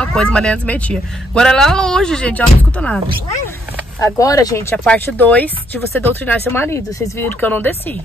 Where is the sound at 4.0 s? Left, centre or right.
Centre.